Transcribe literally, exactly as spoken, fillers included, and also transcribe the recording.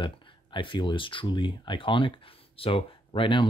That I feel is truly iconic. So right now I'm